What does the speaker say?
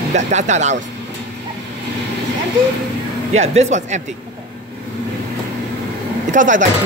That's not ours. Empty? Yeah, this one's empty. Okay. It comes like.